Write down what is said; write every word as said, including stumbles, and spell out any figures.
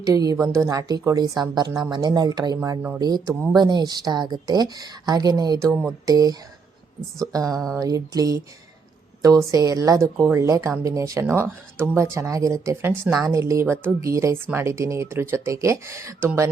ಈ ಒಂದು ನಾಟಿ ಕೋಳಿ ಸಾಂಬಾರನ್ನ ಮನೆಯಲ್ಲಿ ಟ್ರೈ ಮಾಡಿ ನೋಡಿ, ತುಂಬಾ ಇಷ್ಟ ಆಗುತ್ತೆ. ಹಾಗೆಯೇ ಇದು ಮುದ್ದೆ, ಇಡ್ಲಿ, ದೋಸೆ ಎಲ್ಲದಕ್ಕೂ ಒಳ್ಳೆ ಕಾಂಬಿನೇಷನು, ತುಂಬ ಚೆನ್ನಾಗಿರುತ್ತೆ ಫ್ರೆಂಡ್ಸ್. ನಾನಿಲ್ಲಿ ಇವತ್ತು ಗೀ ರೈಸ್ ಮಾಡಿದ್ದೀನಿ ಇದ್ರ ಜೊತೆಗೆ. ತುಂಬಾ.